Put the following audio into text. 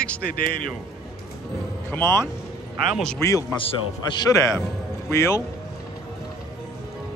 60, Daniel. Come on. I almost wheeled myself. I should have. Wheel.